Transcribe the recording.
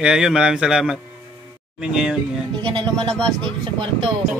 Kaya yun, maraming salamat. Kami ngayon, yan. Hindi ka na lumalabas dito sa kwarto.